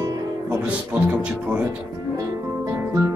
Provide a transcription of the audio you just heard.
Oby spotkał cię poeta.